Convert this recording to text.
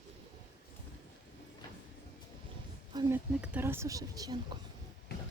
Пам'ятник Тарасу Шевченку.